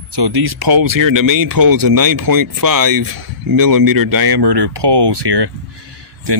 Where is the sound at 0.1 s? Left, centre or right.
Right.